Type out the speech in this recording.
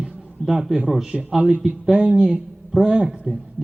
Дати гроші, але під певні проекти.